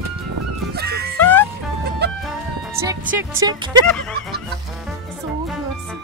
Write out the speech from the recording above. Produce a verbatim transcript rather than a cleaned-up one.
Çek çek çek. Soğuğu görsün.